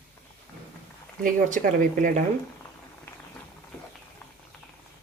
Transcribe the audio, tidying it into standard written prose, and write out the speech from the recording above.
ഇതിലേക്ക് കുറച്ച് കറിവേപ്പില ഇടാം.